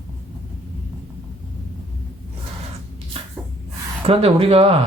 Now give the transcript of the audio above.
그런데 우리가